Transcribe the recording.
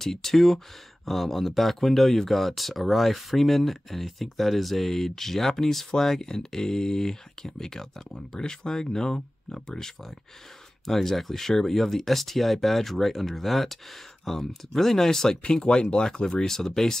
T2. On the back window, you've got Arai Freeman, and I think that is a Japanese flag and a, I can't make out that one, British flag? No, not British flag. Not exactly sure, but you have the STI badge right under that. Really nice, like pink, white, and black livery. So the base